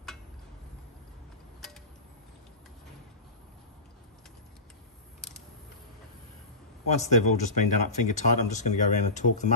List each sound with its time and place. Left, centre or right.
6.9 s speech: centre